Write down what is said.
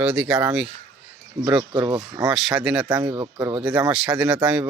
অধিকার আমি ভোগ করব, আমার স্বাধীনতা আমি ভোগ করব। যদি আমার স্বাধীনতা আমি